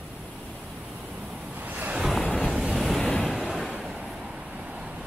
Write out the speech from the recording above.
(no speech)